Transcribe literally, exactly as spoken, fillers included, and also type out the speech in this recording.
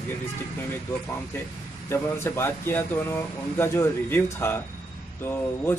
District में भी एक दो फार्म थे। जब मैं उनसे बात किया तो उन्होंने उनका जो रिव्यू था तो वो।